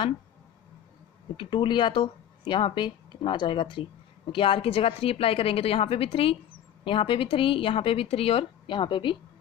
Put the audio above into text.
क्योंकि 2 लिया तो यहाँ पे कितना आ जाएगा 3, क्योंकि आर की जगह 3 अप्लाई करेंगे तो यहाँ पे भी 3, यहाँ पे भी 3, यहाँ पे भी 3 और यहाँ पे भी।